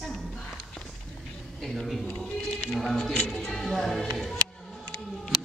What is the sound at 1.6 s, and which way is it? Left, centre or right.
Speech, centre.